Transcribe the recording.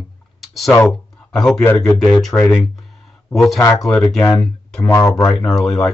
So I hope you had a good day of trading. We'll tackle it again tomorrow bright and early, like